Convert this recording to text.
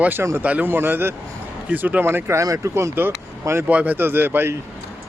সামনে, তাহলে মনে হয় যে কিছুটা মানে ক্রাইম একটু কমতো, মানে ভয় পাইতো যে ভাই।